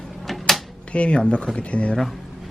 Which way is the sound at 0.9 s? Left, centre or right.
Left.